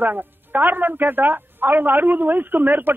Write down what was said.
காரணம் கேட்டா அவங்க 60 வயசுக்கு மேற்பட்ட.